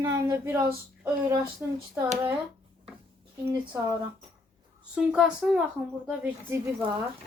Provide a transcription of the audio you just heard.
Mən də biraz öyrəşdim gitaraya. İndi çalıram. Sumkasına baxın, burada bir cibi var.